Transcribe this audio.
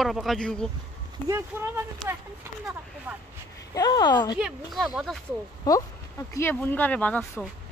꼬라박아주고. 이게 꼬라박을 거야. 한참 나갔구만. 야. 귀에 뭔가 맞았어. 어? 아, 귀에 뭔가를 맞았어.